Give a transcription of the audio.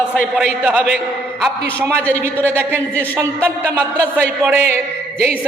মাদ্রাসায় পড়াইতে হবে। আপনি সমাজের ভিতরে দেখেন যে সন্তানটা মাদ্রাসায় পড়ে, যেই